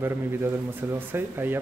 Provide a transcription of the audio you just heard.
Ver mi video del Museo d'Orsay, ahí.